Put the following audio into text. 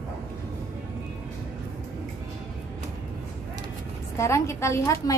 Sekarang kita lihat.